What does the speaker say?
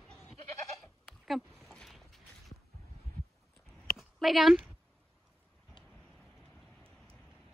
Come. Lay down.